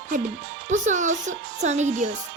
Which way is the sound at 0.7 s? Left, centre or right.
Right.